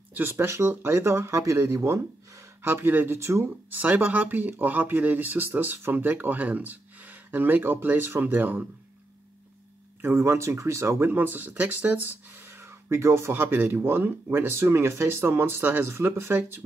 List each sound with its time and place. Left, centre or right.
0.1 s speech: right
3.4 s speech: right
10.0 s speech: right